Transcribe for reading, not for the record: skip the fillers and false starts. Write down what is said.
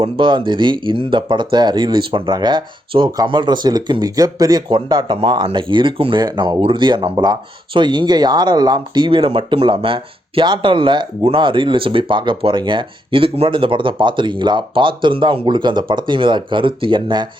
9ஆம் தேதி இந்த படத்தை ரீலீஸ் பண்ணுறாங்க. ஸோ கமல் ரசிகர்களுக்கு மிகப்பெரிய கொண்டாட்டமாக அன்னைக்கு இருக்கும்னு நம்ம உறுதியாக நம்பலாம். ஸோ இங்கே யாரெல்லாம் டிவியில் மட்டும் இல்லாமல் தியேட்டரில் குணா ரீலீஸை போய் பார்க்க போகிறீங்க? இதுக்கு முன்னாடி இந்த படத்தை பார்த்துருக்கீங்களா? பார்த்துருந்தா உங்களுக்கு அந்த படத்தின் மீதான கருத்து என்ன?